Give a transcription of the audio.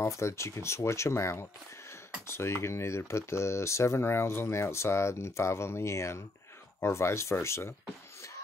Off that you can switch them out. So you can either put the 7 rounds on the outside and 5 on the end, or vice versa.